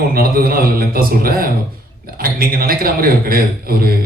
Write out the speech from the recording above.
ஒன்று நடந்ததுன்னா அதில் லென்த்தாக சொல்கிறேன். நீங்கள் நினைக்கிற மாதிரி அவர் கிடையாது. ஒரு.